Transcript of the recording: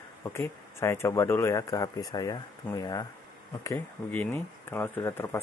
Oke, saya coba dulu ya ke HP saya. Tunggu ya. Oke, begini kalau sudah terpasang.